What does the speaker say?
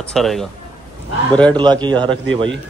अच्छा रहेगा। ब्रेड ला के यहाँ रख दिए भाई।